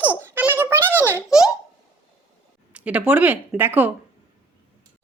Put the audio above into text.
কি আমাকে পড়াবে না? হুম? এটা পড়বে, দেখো।